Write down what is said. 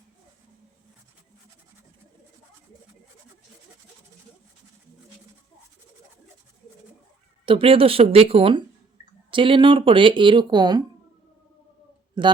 তো প্রিয় দর্শক দেখুন, চেলে নেওয়ার পরে এরকম।